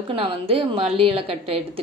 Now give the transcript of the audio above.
நான் வந்து மல்லி இலை கட்டை எடுத்து.